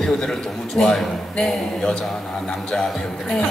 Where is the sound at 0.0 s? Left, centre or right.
Centre.